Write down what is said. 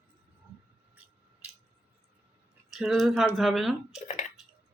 সেটা তো স্বাদ হবে না।